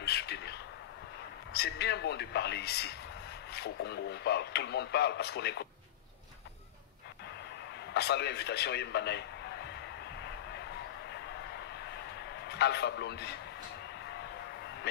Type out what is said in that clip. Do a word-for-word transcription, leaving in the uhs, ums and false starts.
Le soutenir. C'est bien bon de parler ici. Au Congo, on parle. Tout le monde parle parce qu'on est. Asalo invitation yemba na ye. Alpha Blondy.